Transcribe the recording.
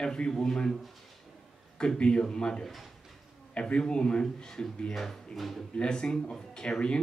Every woman could be your mother. Every woman should be having the blessing of carrying.